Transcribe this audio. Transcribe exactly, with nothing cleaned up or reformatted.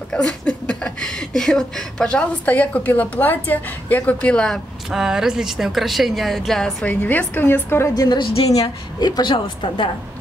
Показать, да. И вот, пожалуйста, я купила платье, я купила а, различные украшения для своей невестки, у нее скоро день рождения. И, пожалуйста, да.